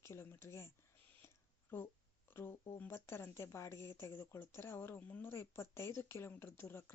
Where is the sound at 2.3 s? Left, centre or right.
Left.